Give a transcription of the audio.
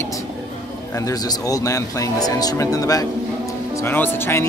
And there's this old man playing this instrument in the back. So I know it's a Chinese.